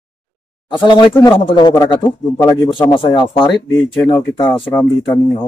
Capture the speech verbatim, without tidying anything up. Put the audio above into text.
Assalamualaikum warahmatullahi wabarakatuh. Jumpa lagi bersama saya Farid di channel kita Serambi Tani.